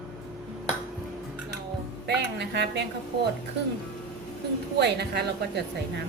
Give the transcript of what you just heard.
เราแป้งนะคะ แป้งข้าวโพดครึ่ง ครึ่งถ้วยนะคะ เราก็จะใส่น้ำ